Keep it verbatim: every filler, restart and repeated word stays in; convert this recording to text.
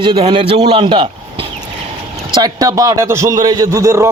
এই যে দেখেন এর যে উলানটা, চারটা বাট এত সুন্দর, এই যে দুধের রক।